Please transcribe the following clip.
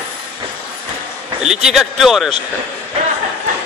Лети как перышко.